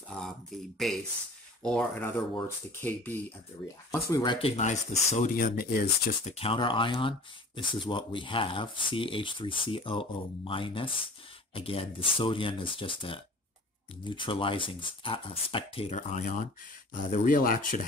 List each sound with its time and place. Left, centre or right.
0.7 s speech: centre; by 17.8 s left